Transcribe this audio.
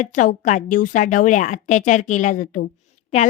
चौकात दिवसाढवळ्या अत्याचार केला जातो. त्याला.